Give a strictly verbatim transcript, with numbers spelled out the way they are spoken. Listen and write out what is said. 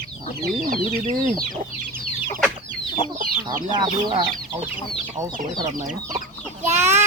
เอาดีดีดีดี ถามยากด้วยว่าเอาเอาสวยขนาดไหน ย่า